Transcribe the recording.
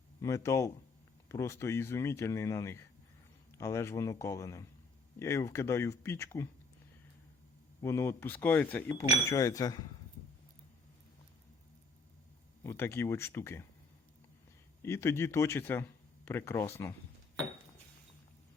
Метал просто изумительный на них, але ж воно калене. Я його вкидаю в пічку, воно відпускається і виходить отакі от штуки. І тоді точиться прекрасно.